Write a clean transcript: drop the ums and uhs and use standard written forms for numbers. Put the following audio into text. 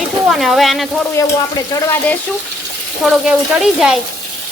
મીઠું અને હવે આને થોડું એવું આપણે ચડવા દેશું. થોડુંક એવું ચડી જાય.